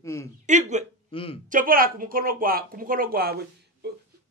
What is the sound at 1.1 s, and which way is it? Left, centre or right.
Speech, centre.